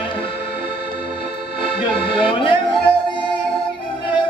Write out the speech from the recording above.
Kto neverí,